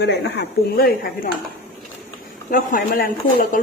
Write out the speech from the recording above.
ก็ได้นะคะปรุงเลยค่ะพี่น้อง แล้วหอยแมลงภู่เราก็